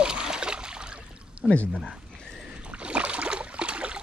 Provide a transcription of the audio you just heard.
And he's in the net.